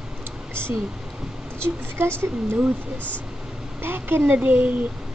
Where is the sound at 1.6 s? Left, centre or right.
Right.